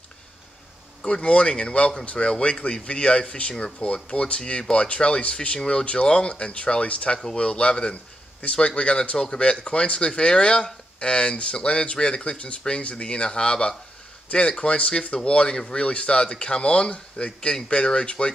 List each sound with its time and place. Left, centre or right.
1.0 s speech: left